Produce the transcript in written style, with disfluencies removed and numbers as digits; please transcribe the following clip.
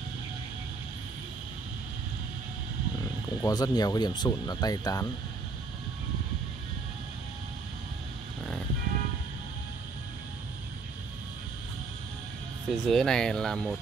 Cũng có rất nhiều cái điểm sụn là tay tán. Đấy. Phía dưới này là một.